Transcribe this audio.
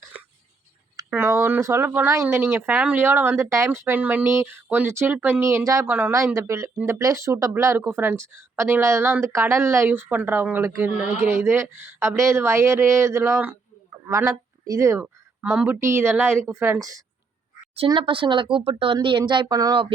ஒன்று சொல்லப்போனால் இந்த நீங்கள் ஃபேமிலியோடு வந்து டைம் ஸ்பெண்ட் பண்ணி கொஞ்சம் சில் பண்ணி என்ஜாய் பண்ணணுன்னா இந்த பிளேஸ் சூட்டபுளாக இருக்கும் ஃப்ரெண்ட்ஸ். பார்த்தீங்களா, இதெல்லாம் வந்து கடலில் யூஸ் பண்ணுறவங்களுக்குன்னு நினைக்கிறேன். இது அப்படியே இது வயரு, இதெல்லாம் இது மம்புட்டி இதெல்லாம் இருக்குது ஃப்ரெண்ட்ஸ். சின்ன பசங்களை கூப்பிட்டு வந்து என்ஜாய் பண்ணணும்.